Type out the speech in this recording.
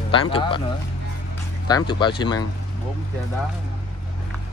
80 bao xi măng. 4 xe đá.